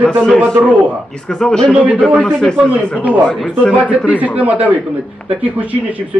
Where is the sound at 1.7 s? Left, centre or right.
Right.